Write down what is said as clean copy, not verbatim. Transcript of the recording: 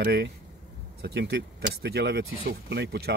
Zatím ty testy těchto věcí jsou v úplných počátcích.